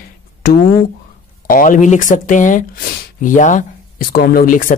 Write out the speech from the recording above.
To all भी लिख सकते हैं, या इसको हम लोग लिख सकते।